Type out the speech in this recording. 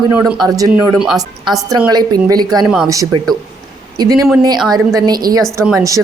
ോടും അർജുനനോടും അസ്ത്രങ്ങളെ പിൻവലിക്കാനും ആവശ്യപ്പെട്ടു. ഇതിനു മുന്നേ ആരും തന്നെ ഈ അസ്ത്രം മനുഷ്യർ